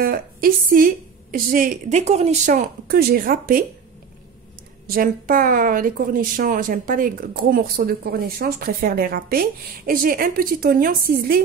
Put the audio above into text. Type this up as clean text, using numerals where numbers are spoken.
Ici, j'ai des cornichons que j'ai râpés. J'aime pas les cornichons, j'aime pas les gros morceaux de cornichons, je préfère les râper. Et j'ai un petit oignon ciselé.